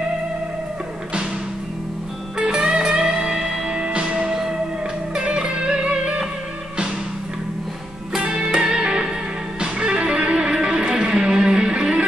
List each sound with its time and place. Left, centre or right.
2.3 s music: centre
8.2 s music: centre